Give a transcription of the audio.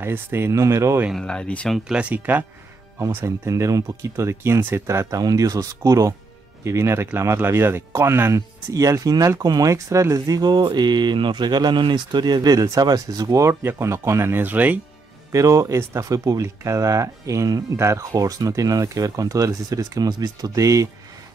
Este número en la edición clásica vamos a entender un poquito de quién se trata, un dios oscuro que viene a reclamar la vida de Conan. Y al final, como extra, les digo, nos regalan una historia del Savage Sword, ya cuando Conan es rey, pero esta fue publicada en Dark Horse, no tiene nada que ver con todas las historias que hemos visto de